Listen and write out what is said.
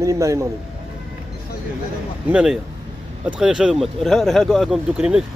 Min mani nneɣni? Manaya. Ad tqadiɣ ca d ummat. Rha ag umeddukel-nnek.